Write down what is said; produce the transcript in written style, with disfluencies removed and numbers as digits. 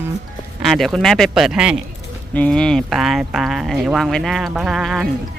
เดี๋ยวคุณแม่ไปเปิดให้ นี่ไปไปวางไว้หน้าบ้าน